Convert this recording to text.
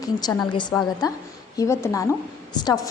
Cooking ಚಾನಲ್ಗೆ ಸ್ವಾಗತ. ಇವತ್ತು ನಾನು ಸ್ಟಫ್.